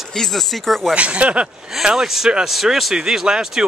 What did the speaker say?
He's the secret weapon. Alex, seriously, these last two